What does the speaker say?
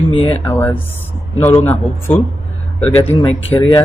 Here, I was no longer hopeful regarding my career.